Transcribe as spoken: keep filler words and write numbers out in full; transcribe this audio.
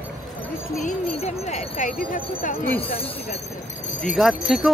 Clean, neat and tidy থাকতো তাও মানতাম, ঠিক আছে। দীঘার থেকেও।